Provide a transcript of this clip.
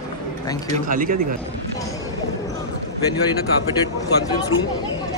Thank you. खाली क्या दिखा? When you are in a carpeted conference room.